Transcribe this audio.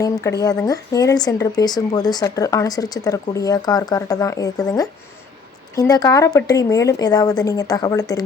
கிடையாதுங்க. நேரில் சென்று பேசும்போது சற்று அனுசரித்து தரக்கூடிய கார் கார்ட்டை தான் இருக்குதுங்க. இந்த காரை பற்றி மேலும் ஏதாவது நீங்கள் தகவலை தெரிஞ்சு.